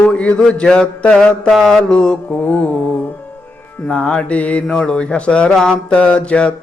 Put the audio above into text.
ಇದು ಜತ್ತ ತಾಲೂಕು, ನಾಡಿನೊಳು ಹೆಸರಾಂತ ಜತ್ತ.